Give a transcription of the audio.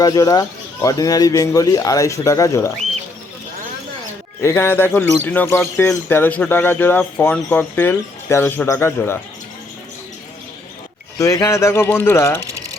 জোড়া, ordinary Bengali 250 টাকা জোড়া। এখানে দেখো লুটিনো ককটেল 1300 টাকা জোড়া, ফন ককটেল 1300 টাকা জোড়া। তো এখানে দেখো বন্ধুরা,